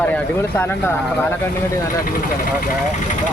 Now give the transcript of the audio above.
പറയാം, അടിപൊളി സ്ഥലം ഉണ്ടാ പാലക്കാടിനെ നല്ല അടിപൊളി സ്ഥലം. ഓക്കെ.